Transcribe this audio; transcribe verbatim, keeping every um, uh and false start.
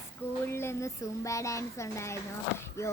സ്കൂളിൽ നിന്ന് Zumba dance ഉണ്ടായിരുന്നു.